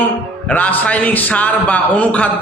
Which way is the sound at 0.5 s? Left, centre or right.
Left.